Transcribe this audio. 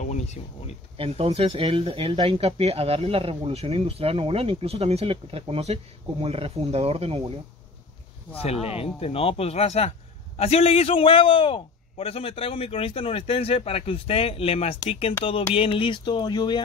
Buenísimo, bonito. Entonces él da hincapié a darle la revolución industrial a Nuevo León. Incluso también se le reconoce como el refundador de Nuevo León. Wow. Excelente. No, pues raza, así le hizo un huevo. Por eso me traigo mi cronista norestense para que usted le mastiquen todo bien listo, Lluvia.